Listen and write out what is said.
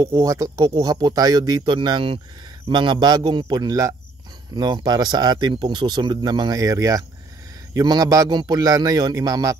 Kukuha po tayo dito ng mga bagong punla, no, para sa atin pong susunod na mga area. Yung mga bagong punla na yon, imamak